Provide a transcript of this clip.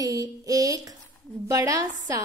एक बड़ा सा।